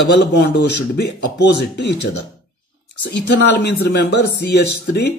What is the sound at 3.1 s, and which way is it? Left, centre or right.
Speech, left.